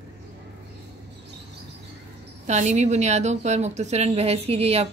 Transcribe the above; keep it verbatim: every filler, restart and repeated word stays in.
तालीमी बुनियादों पर मुख्तसरन बहस कीजिए। आप।